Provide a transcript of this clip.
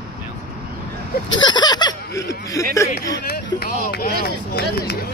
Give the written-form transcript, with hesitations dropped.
Henry. Oh, wow.